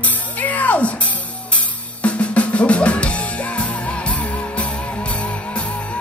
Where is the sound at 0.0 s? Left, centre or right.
Left.